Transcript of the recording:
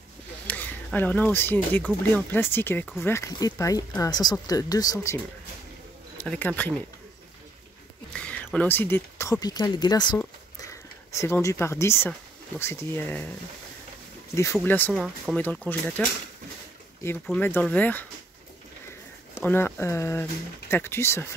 Alors on a aussi des gobelets en plastique avec couvercle et paille à 62 centimes avec imprimé. On a aussi des tropicales glaçons. C'est vendu par 10. Donc c'est des faux glaçons, hein, qu'on met dans le congélateur. Et vous pouvez mettre dans le verre. On a cactus.